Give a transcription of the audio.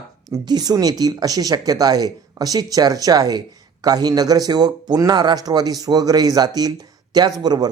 दिसून येतील अशी शक्यता आहे, अशी चर्चा आहे. काही नगरसेवक पुन्हा राष्ट्रवादी स्वगृही जातील. त्याचबरोबर.